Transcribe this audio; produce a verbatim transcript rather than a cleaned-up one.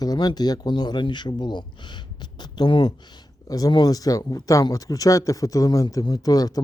Елементи, як воно раніше було. Т- Тому замовник сказав: там відключайте фотоелементи, ми то.